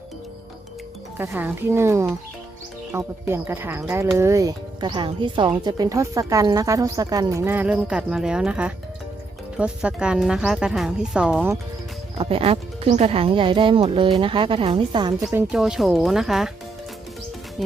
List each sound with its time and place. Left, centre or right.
1.2 s speech: centre
12.1 s speech: centre
15.2 s speech: centre